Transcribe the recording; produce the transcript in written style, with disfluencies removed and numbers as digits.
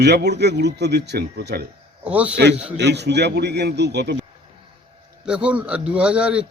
সুজাপুরকে গুরুত্ব দিচ্ছেন প্রচারে। অবশ্যই। এই সুজাপুরই কিন্তু গত দেখুন, 2000।